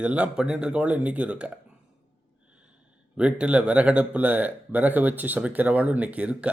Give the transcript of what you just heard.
இதெல்லாம் பண்ணிட்டு இருக்கவாளும் இன்றைக்கி இருக்கா. வீட்டில் விறகடுப்பில் விறகு வச்சு சமைக்கிறவாளும் இன்றைக்கி இருக்கா.